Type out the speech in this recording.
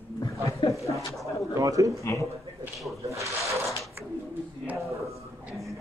Comment tu?